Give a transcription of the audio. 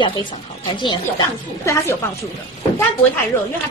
非常好，弹性也很大。对，它是有放醋的，但不会太热，因为它。